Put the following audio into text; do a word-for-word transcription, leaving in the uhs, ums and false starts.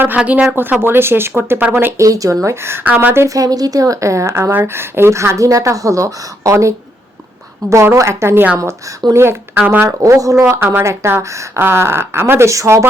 ভাগিনার কথা বলে শেষ করতে পারবো না, এই জন্যই আমাদের ফ্যামিলিতে আমার এই ভাগিনাটা হলো অনেক বড় একটা নিয়ামত। উনি এক আমার, ও হলো আমার একটা আমাদের সবার।